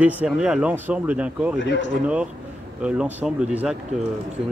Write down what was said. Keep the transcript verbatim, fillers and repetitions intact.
Décerné à l'ensemble d'un corps et donc honore l'ensemble des actes qui ont